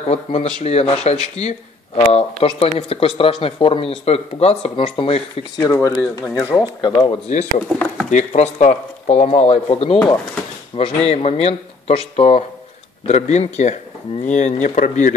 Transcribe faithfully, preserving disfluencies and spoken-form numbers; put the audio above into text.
Вот мы нашли наши очки. То, что они в такой страшной форме, не стоит пугаться, потому что мы их фиксировали, ну, не жестко, да, вот здесь вот. И их просто поломало и погнуло. Важнее момент то, что дробинки не, не пробили.